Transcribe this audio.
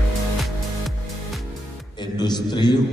Industri.